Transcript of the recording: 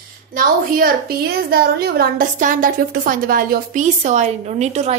Now here P is there only, you will understand that we have to find the value of P, so I don't need to write.